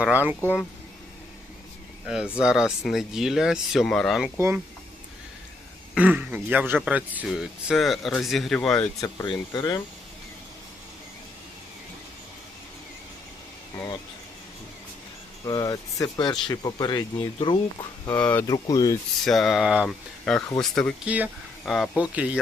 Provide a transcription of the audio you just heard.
Ранку. Зараз неділя, 7 ранку. Я вже працюю. Це розігріваються принтери. От. Це перший попередній друк. Друкуються хвостовики. А поки я